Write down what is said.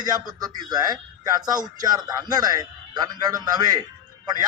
ज्या पद्धतीचा आहे त्याचा उच्चार धांगड आहे, धनगड नव्हे. पण या